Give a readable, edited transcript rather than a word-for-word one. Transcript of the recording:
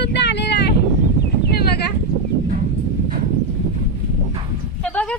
सुद्धा आलेला आहे. हे बघा, हे बघा.